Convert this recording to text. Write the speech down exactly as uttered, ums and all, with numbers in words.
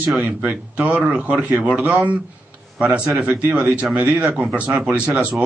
Inspector Jorge Bordón, para hacer efectiva dicha medida con personal policial a su